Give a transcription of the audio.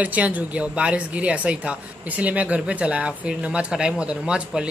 Change हो गया, बारिश गिरी ऐसा ही था, इसलिए मैं घर पे चला आया। फिर नमाज का टाइम हुआ तो नमाज पढ़ ली।